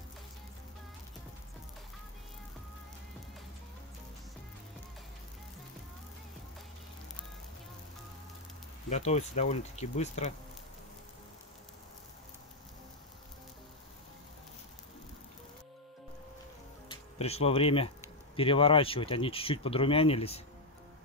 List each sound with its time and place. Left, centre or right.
8.8 s speech: left
16.9 s speech: centre